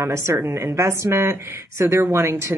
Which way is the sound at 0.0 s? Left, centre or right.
Right.